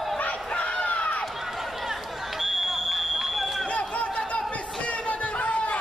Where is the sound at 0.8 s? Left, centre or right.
Left.